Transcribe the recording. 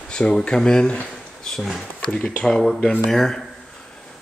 So we come in, some pretty good tile work done there.